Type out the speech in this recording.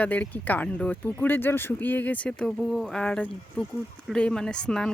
তাদের কি কাণ্ড, পুকুরের জল শুকিয়ে গেছে তবুও আর পুকুরে মানে স্নান।